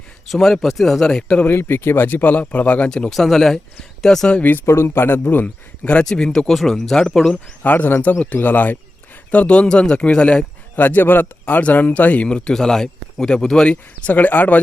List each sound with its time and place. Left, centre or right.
0.3 s speech: centre
1.5 s speech: left
2.9 s a man's voice: centre
4.4 s speech: left
4.6 s speech: left
6.1 s a man's voice: centre
7.6 s a man's voice: left; by 10.4 s centre
10.8 s speech: left; by 14.1 s centre
14.1 s speech: left